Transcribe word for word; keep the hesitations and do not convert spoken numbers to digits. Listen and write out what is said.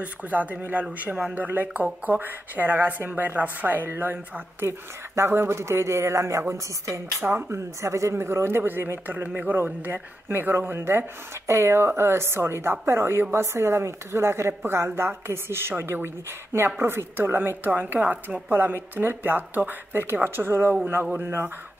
Scusatemi la luce, mandorla e cocco, cioè raga, sembra il Raffaello. Infatti da come potete vedere la mia consistenza, mm, se avete il microonde potete metterlo in microonde, microonde è eh, solida, però io basta che la metto sulla crepe calda che si scioglie, quindi ne approfitto, la metto anche un attimo, poi la metto nel piatto perché faccio solo una con.